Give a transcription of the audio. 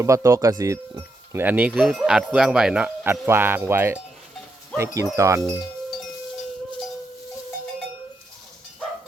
บ่ตกก็สิ อันนี้คืออัดเฟืองไว้เนาะอัดฟางไว้ ให้กินตอน